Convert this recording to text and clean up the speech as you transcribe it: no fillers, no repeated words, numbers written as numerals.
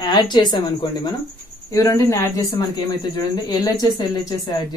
Add చేసామనుకోండి, మనం ఇవి రెండింటిని యాడ్ చేస్తే మనకి ఏమైతే చూడండి, LHS LHS add.